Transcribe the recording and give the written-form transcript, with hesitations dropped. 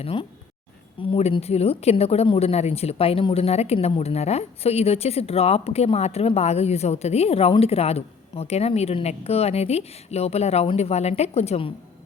3 ఇంచులు, కింద కూడా 3.5 ఇంచులు, పైన 3.5 కింద 3.5. సో ఇది వచ్చేసి డ్రాప్కే మాత్రమే బాగా యూజ్ అవుతుంది, రౌండ్కి రాదు. ఓకేనా? మీరు నెక్ అనేది లోపల రౌండ్ ఇవ్వాలంటే కొంచెం